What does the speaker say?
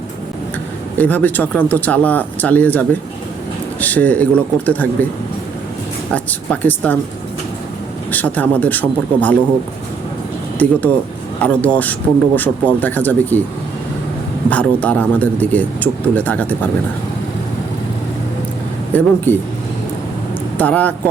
এভাবে চক্রান্ত চালিয়ে যাবে, সে এগুলো করতে থাকবে। আচ্ছা, পাকিস্তান সাথে আমাদের সম্পর্ক ভালো হোক, বিগত আরও 10-15 বছর পর দেখা যাবে কি ভারত আর আমাদের দিকে চোখ তুলে তাকাতে পারবে না। এবং কি তারা।